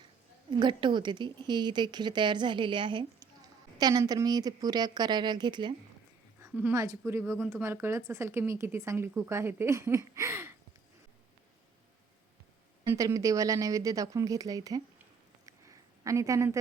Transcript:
घट्ट होते ती. ही इथे खीर तयार झालेली आहे. त्यानंतर मी इथे पुऱ्या करायला घेतल्या. माझी पुरी बघून तुम्हाला कळतच असेल की मी किती चांगली कुक आहे ते. नंतर मी देवाला नैवेद्य दाखवून घेतला इथे. आणि त्यानंतर.